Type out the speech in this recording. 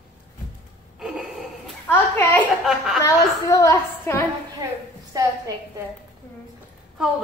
Okay, now let's do the last one. Okay, so take the. Hold.